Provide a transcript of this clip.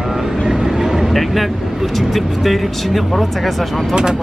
Дагнаг өчигдөр бид хоёрыг шинэ 3 цагаас хойш унтуулаагүй.